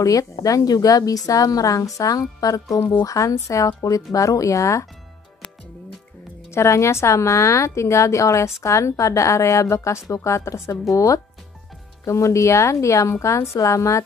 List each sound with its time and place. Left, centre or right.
0.0 s a woman's voice: left
6.5 s a woman's voice: left